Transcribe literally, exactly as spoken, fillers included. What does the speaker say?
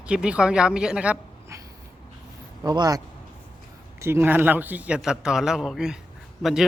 คลิปนี้ความยาวไม่เยอะนะครับ เพราะว่า ทีมงานเราขี้เกียจตัดต่อแล้วบอกงี้มันเยอะ